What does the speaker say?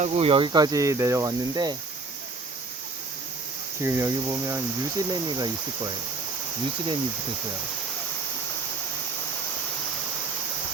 하고 여기까지 내려왔는데 지금 여기 보면 유지매미가 있을 거예요. 유지매미 붙었어요.